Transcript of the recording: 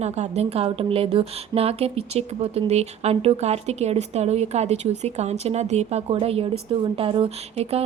నాకు అర్థం కావటం లేదు, నాకే పిచ్చెక్కిపోతుంది అంటూ కార్తీక్ ఏడుస్తాడు. ఇక అది చూసి కాంచన, దీప కూడా ఏడుస్తూ ఉంటారు. ఇక.